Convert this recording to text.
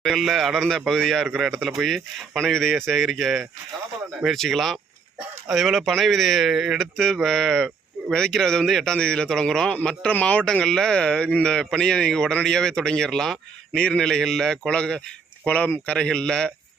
அடர்ந்த பகுதியாக இருக்கிற இடத்துல போய் பனை விதையை சேகரிக்க முயற்சிக்கலாம். அதேபோல் பனை விதையை எடுத்து விதைக்கிறது வந்து 8ஆம் தேதியில் தொடங்குகிறோம். மற்ற மாவட்டங்களில் இந்த பணியை நீங்கள் உடனடியாகவே தொடங்கிடலாம். நீர்நிலைகளில், குளம் கரைகளில்.